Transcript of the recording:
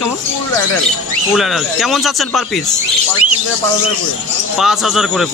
Full adult. Full adult. কেমন চাচ্ছেন per piece? 5000 করে। 5000 করে।